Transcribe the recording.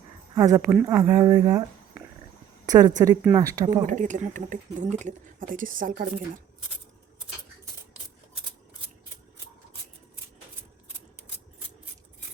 आज आपण आगळा वेगळा चरचरीत नाश्ता पाहू. दोन बटाटे घेतलेत, मोठे मोठे धुवून घेतलेत. आता याची साल काढून घेणार.